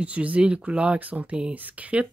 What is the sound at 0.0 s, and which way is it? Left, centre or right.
Speech, centre.